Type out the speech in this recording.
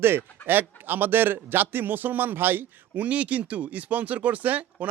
এক আমাদের জাতি মুসলমান ভাই, উনি কিন্তু স্পন্সর করছে।